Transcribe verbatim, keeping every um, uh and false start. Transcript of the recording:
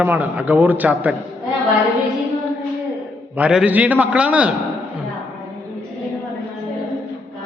ആണ് അകവൂർ ചാത്തൻ. വരരുചി എന്ന് പറഞ്ഞാല് വരരുചിയുടെ മക്കളാണ്. വരരുചി എന്ന് പറഞ്ഞാല്.